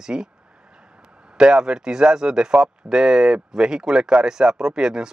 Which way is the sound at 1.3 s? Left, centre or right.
Centre.